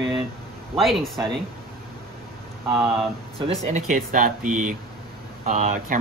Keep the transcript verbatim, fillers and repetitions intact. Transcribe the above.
Lighting setting. Um, so this indicates that the uh, camera